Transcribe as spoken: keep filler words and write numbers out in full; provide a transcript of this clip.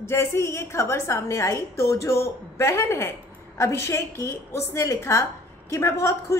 जैसे ही ये खबर सामने आई तो जो बहन है अभिषेक की, उसने लिखा कि मैं बहुत खुश।